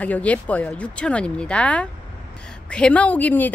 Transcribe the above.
가격 예뻐요. 6,000원입니다. 괴마옥입니다.